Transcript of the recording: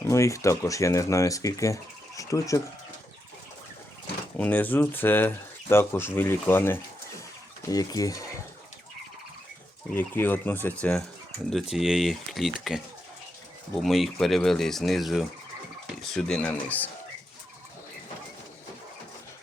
Ну, їх також я не знаю, скільки штучок. Унизу це також великани, які відносяться до цієї клітки, бо ми їх перевели знизу сюди на низ.